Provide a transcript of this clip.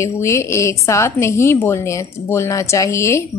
हुए एक साथ नहीं बोलना चाहिए।